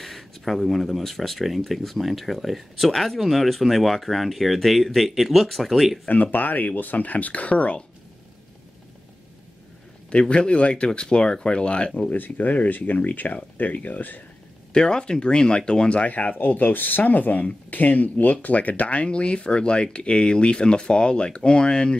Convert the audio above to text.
It's probably one of the most frustrating things in my entire life. So as you'll notice when they walk around here, it looks like a leaf, and the body will sometimes curl. They really like to explore quite a lot. Oh, is he good or is he going to reach out? There he goes. They're often green like the ones I have, although some of them can look like a dying leaf or like a leaf in the fall, like orange.